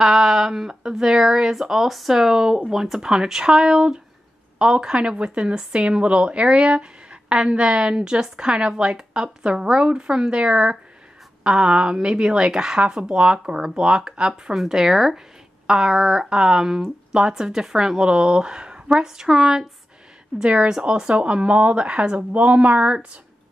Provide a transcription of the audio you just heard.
There is also Once Upon a Child, all kind of within the same little area. And then just kind of like up the road from there, maybe like a half a block or a block up from there, are lots of different little restaurants. There's also a mall that has a Walmart.